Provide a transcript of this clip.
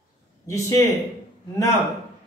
जिसे नव।